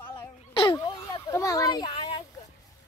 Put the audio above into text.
ও বাবা।